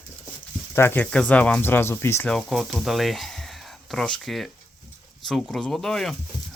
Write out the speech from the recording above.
Так, як казав вам, зразу після окоту дали трошки цукру з водою.